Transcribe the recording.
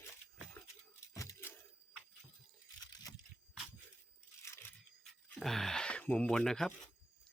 มุมบนนะครับ